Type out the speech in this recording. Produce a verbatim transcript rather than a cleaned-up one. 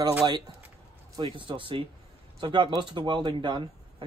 Got a light so you can still see. So I've got most of the welding done. I